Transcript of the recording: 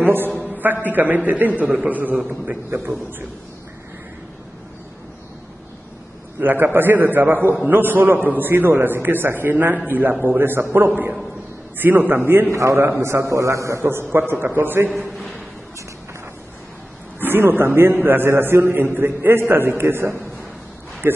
Fácticamente dentro del proceso de producción. La capacidad de trabajo no solo ha producido la riqueza ajena y la pobreza propia, sino también, ahora me salto a la 4.14, sino también la relación entre esta riqueza que